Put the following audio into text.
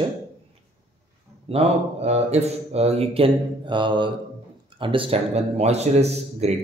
Now, if you can understand, when moisture is greater,